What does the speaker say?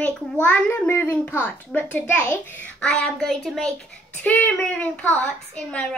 Make one moving part, but today I am going to make two moving parts in my